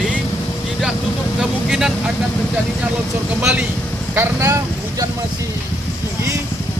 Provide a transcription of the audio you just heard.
Tidak tutup kemungkinan akan terjadinya longsor kembali karena hujan masih tinggi.